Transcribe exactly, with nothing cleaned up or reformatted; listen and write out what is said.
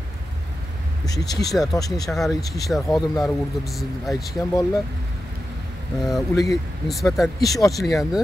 O'sha ichki ishlar, Toshkent shahari ichki ishlar xodimlari urdi bizni deb aytishgan bolalar. Ularga nisbatan ish ochilgandi.